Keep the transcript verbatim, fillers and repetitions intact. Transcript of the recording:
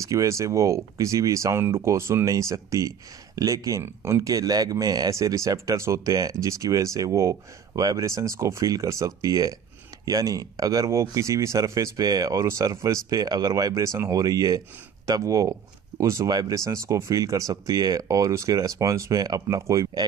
जिसकी वजह से वो किसी भी साउंड को सुन नहीं सकती। लेकिन उनके लेग में ऐसे रिसेप्टर्स होते हैं जिसकी वजह से वो वाइब्रेशंस को फील कर सकती है। यानी अगर वो किसी भी सरफेस पे है और उस सरफेस पे अगर वाइब्रेशन हो रही है तब वो उस वाइब्रेशंस को फील कर सकती है और उसके रेस्पॉन्स में अपना कोई।